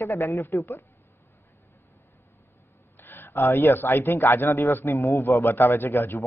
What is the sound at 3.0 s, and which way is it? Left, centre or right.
Speech, left.